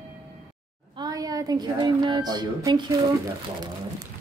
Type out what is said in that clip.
Ah yeah, thank you very much. For you. Thank you.